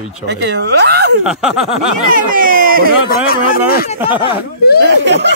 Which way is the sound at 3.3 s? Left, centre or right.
Left.